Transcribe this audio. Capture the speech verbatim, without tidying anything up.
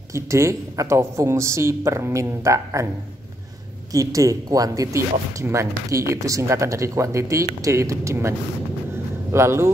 Q D atau fungsi permintaan. Q D, quantity of demand. Q itu singkatan dari quantity, D itu demand. Lalu